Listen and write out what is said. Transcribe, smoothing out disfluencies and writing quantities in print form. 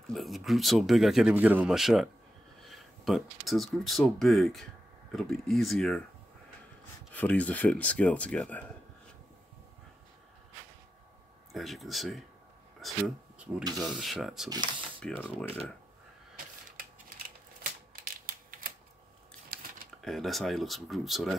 Groot's so big I can't even get him in my shot. But since Groot's so big, it'll be easier for these to fit and scale together. As you can see, that's him. Let's move these out of the shot so they can be out of the way there. And that's how he looks with Groot. So